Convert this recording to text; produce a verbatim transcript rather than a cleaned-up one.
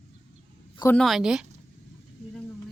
คนหน่อยเด้ อยู่นำน้อง